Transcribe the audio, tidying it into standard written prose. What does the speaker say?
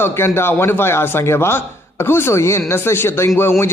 Canter 125R ဆိုင်ကယ်ပါ။အခုဆိုရင်28သိန်းခွဲဝန်းကျင်။